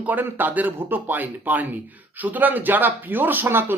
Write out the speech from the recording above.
করেন তাদের ভোটও পায়নি। সুতরাং যারা পিওর সনাতনী।